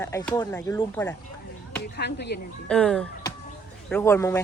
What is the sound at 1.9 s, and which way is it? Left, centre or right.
Speech, left.